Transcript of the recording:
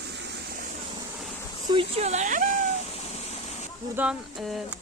Su içiyorlar. Buradan.